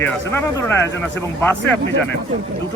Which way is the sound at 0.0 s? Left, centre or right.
Centre.